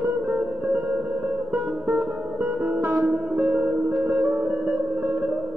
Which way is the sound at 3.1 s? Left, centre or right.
Right.